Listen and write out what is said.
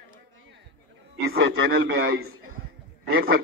इस चैनल में आई देख सकते।